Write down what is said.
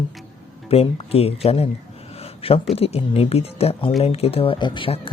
প্রেম কে জানেন? সম্প্রতি নিবেদিতা অনলাইনকে দেওয়া এক সাক্ষাৎ।